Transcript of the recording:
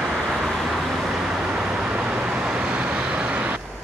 (no speech)